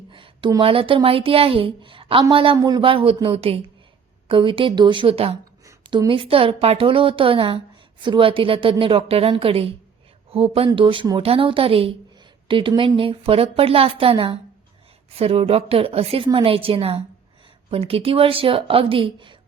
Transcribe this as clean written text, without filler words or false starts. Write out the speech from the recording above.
तुम्हाला तर माहिती आहे, आम्हाला मूलबाळ होत नव्हते. कवितेत दोष होता. तुम्हीच तर पाठवलं होतं ना सुरुवातीला तज्ज्ञ डॉक्टरांकडे. हो, पण दोष मोठा नव्हता रे. ट्रीटमेंटने फरक पडला असताना. सर्व डॉक्टर असेच म्हणायचे ना. पण किती वर्ष अगदी.